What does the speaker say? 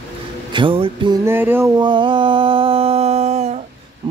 겨울비 내려와.